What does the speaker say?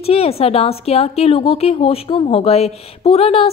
ऐसा डांस किया कि लोगों के होश गुम हो गए। पूरा डांस।